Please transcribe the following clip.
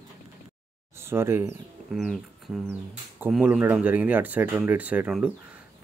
Sorry, కొమ్ములు ఉండడం జరిగింది. అటు సైడ్ రెండు, ఇటు సైడ్ రెండు.